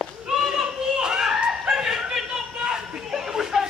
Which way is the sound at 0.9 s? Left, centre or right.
Right.